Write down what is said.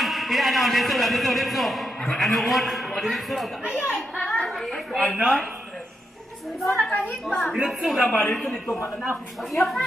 Iya, ano, dito, dito, dito. Ano, dito. Ano? Diretso ra ba? Dito, dito. Ano?